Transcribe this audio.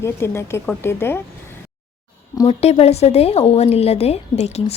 ತಿನ್ನೋಕ್ಕೆ ಕೊಟ್ಟಿದ್ದೆ. ಮೊಟ್ಟೆ ಬಳಸದೆ, ಓವನ್ ಇಲ್ಲದೆ ಬೇಕಿಂಗ್.